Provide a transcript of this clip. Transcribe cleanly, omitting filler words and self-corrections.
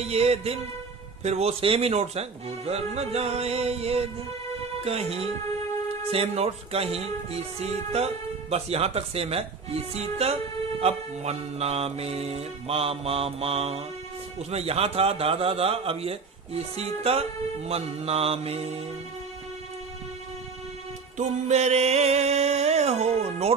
ये दिन, फिर वो सेम ही नोट्स हैं, गुजर न जाए ये दिन कहीं, सेम नोट्स कहीं इसी त, बस यहां तक सेम है, इसी त। अब मन्ना में मा मा मा, उसमें यहां था धा धा धा, अब ये इसी त मन्ना में तुम मेरे हो, नोट।